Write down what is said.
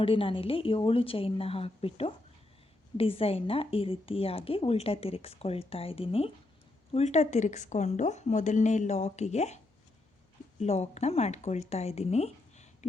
ನೋಡಿ, ನಾನಿಲ್ಲಿ 7 ಚೈನ್ನ ಹಾಕಿಬಿಟ್ಟು ಡಿಸೈನ್ನ ಈ ರೀತಿಯಾಗಿ ಉಲ್ಟಾ ತಿರುಗಿಸ್ಕೊಳ್ತಾ ಇದ್ದೀನಿ. ಉಲ್ಟಾ ತಿರುಗಿಸ್ಕೊಂಡು ಮೊದಲನೇ ಲಾಕಿಗೆ ಲಾಕ್ನ ಮಾಡ್ಕೊಳ್ತಾ ಇದ್ದೀನಿ.